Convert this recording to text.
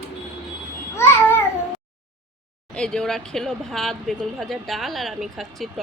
এই যে ওরা খেলো ভাত, বেগুন ভাজা, ডাল, আর আমি খাচ্ছি।